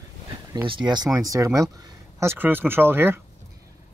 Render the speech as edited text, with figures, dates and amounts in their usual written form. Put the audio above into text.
Here's the S-Line steering wheel. Has cruise control here.